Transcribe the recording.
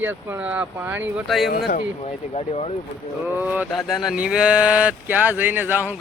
પણ આ પાણી વટાય એમ નથી. ગાડી વાળવી પડશે. તો દાદાના નિવેદ ક્યાં જઈને જાઉં?